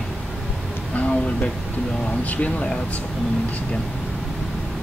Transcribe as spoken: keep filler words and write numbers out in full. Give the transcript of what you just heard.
Now we're back to the home screen. Let's open the Magisk again.